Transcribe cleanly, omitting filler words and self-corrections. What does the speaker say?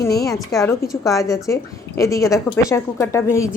নেই, আজকে আরও কিছু কাজ আছে। এদিকে দেখো প্রেশার কুকারটা ভেজে।